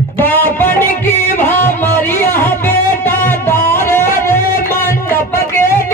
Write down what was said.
बापन की भामरिया बेटा डारे रे मंडप के।